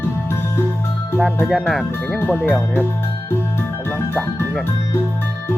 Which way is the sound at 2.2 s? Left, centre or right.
Left.